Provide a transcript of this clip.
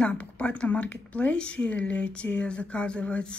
Покупать на маркетплейсе или идти заказывать.